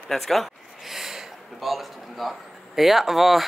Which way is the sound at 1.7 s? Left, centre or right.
Centre.